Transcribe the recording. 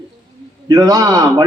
இதைதான்.